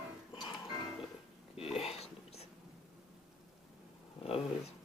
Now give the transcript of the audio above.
Okay,